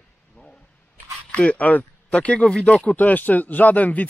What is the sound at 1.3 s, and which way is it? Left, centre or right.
Speech, left.